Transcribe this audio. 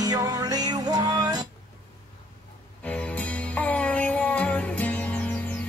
Only one, only one.